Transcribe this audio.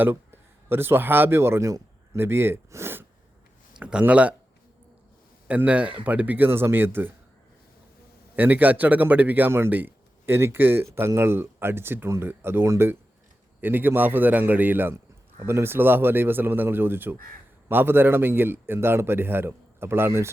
ഒരു സ്വഹാബി പറഞ്ഞു, നബിയെ, തങ്ങളെ എന്നെ പഠിപ്പിക്കുന്ന സമയത്ത് എനിക്ക് അച്ചടക്കം പഠിപ്പിക്കാൻ വേണ്ടി എനിക്ക് തങ്ങൾ അടിച്ചിട്ടുണ്ട്, അതുകൊണ്ട് എനിക്ക് മാഫ് തരാൻ കഴിയില്ല. അപ്പോൾ നബി സല്ലല്ലാഹു അലൈഹി വസല്ലം തങ്ങൾ ചോദിച്ചു, മാഫ് തരണമെങ്കിൽ എന്താണ് പരിഹാരം? അപ്പോഴാണ് നബി